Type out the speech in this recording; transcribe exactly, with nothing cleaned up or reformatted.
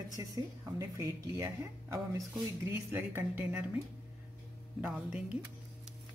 अच्छे से हमने फेंट लिया है। अब हम इसको एक ग्रीस लगे कंटेनर में डाल देंगे।